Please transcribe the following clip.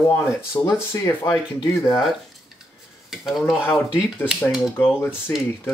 Want it. So let's see if I can do that. I don't know how deep this thing will go. Let's see.